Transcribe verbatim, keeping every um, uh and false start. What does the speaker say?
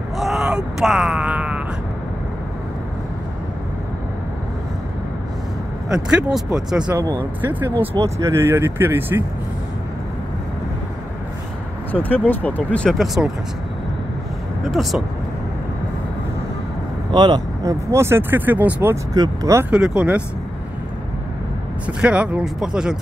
Hoppa! Un très bon spot, sincèrement, un très très bon spot. Il y a les, il y a les pierres ici. C'est un très bon spot. En plus, il n'y a personne presque. Il n'y a personne. Voilà. Pour moi, c'est un très très bon spot que rare que le connaissent. C'est très rare, donc je vous partage un